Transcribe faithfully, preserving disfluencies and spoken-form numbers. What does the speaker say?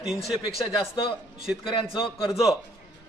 तीनशे पेक्षा जास्त शेतकऱ्यांचं कर्ज.